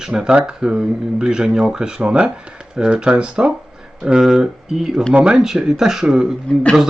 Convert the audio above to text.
Tak, bliżej nieokreślone często. I w momencie, i też.